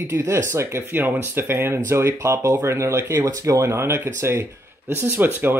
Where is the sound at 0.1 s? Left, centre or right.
Right.